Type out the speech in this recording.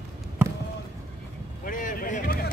बढ़िया बढ़िया।